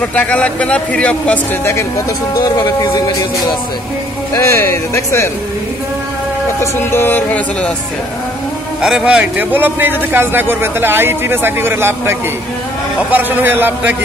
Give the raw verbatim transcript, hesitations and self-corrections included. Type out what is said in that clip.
টাকা লাগবে না, ফ্রি অফ কস্টে। দেখেন কত সুন্দরভাবে ফিউজিং মেশিনে চলে যাচ্ছে। এই যে দেখছেন কত সুন্দরভাবে চলে যাচ্ছে। আরে ভাই, ডেভেলপ নিয়ে যদি কাজ না করবেন তাহলে আই টিমে চাকরি করে লাভটা কি, অপারেশন হয়ে লাভটা কি?